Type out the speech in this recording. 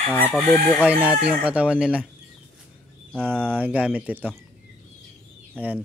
Pabubukay natin yung katawan nila gamit ito. Ayan.